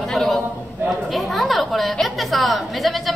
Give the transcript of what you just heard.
何を？なんだろうこれ。だってさ、めちゃめちゃ。